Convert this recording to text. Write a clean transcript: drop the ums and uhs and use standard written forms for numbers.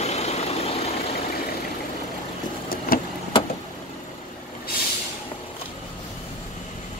(no speech)